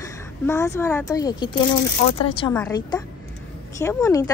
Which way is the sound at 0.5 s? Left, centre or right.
Centre.